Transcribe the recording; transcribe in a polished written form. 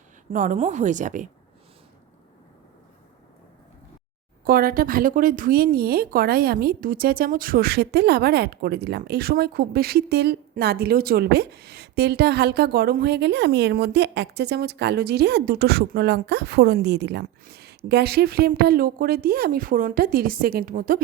নরমও হয়ে যাবে। কড়াটা ভালো করে ধুয়ে নিয়ে কড়াই আমি 2 চা চামচ সর্ষের তেল আবার অ্যাড করে দিলাম। এই সময় খুব বেশি তেল না দিলেও চলবে। তেলটা হালকা গরম হয়ে গেলে আমি এর মধ্যে 1 চা চামচ কালো জিরে আর দুটো শুকনো লঙ্কা ফোড়ন দিয়ে দিলাম। গ্যাসের ফ্লেমটা লো করে দিয়ে আমি ফোড়নটা 30 সেকেন্ড মতো।